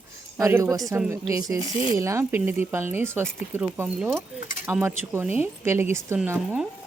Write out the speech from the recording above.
మరియు వస్త్రం వేసేసి ఇలా పిండి దీపాలని స్వస్తిక్ రూపంలో అమర్చుకొని వెలిగిస్తున్నాము.